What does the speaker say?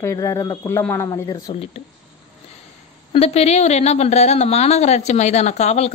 போயிடுறாரு அந்த குள்ளமான மனிதர் சொல்லிட்டு. அந்த பெரியவர் என்ன பண்ணுறாரு, அந்த மாநகராட்சி மைதான காவல்.